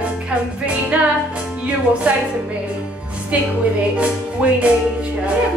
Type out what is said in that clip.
Convener, you will say to me, stick with it, we need you.